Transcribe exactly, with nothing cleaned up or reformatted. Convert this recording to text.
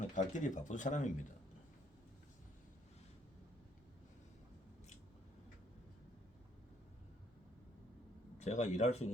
발길이 바쁜 사람입니다. 제가 일할 수 있는.